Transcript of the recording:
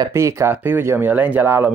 PKP, ugye, ami a lengyel állami